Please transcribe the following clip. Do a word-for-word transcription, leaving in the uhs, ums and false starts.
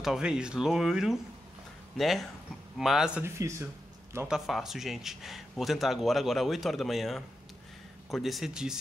Talvez loiro, né? Mas tá difícil. Não tá fácil, gente. Vou tentar agora, agora oito horas da manhã. Acordei cedíssimo.